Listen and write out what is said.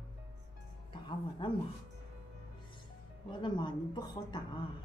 打我的妈！我的妈，你不好打。